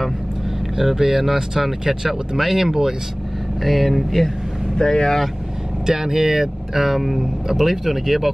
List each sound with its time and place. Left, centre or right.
0.7 s speech: centre
3.6 s speech: centre
4.7 s speech: left
5.9 s speech: centre